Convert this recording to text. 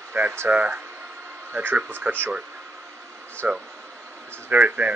That trip was cut short. So, this is very famous.